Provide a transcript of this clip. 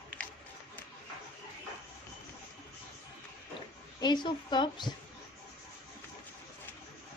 Ace of Cups.